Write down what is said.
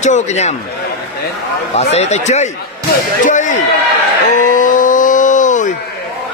ចូលកញ្ញាំបាសេទៅជ័យជ័យអូយ។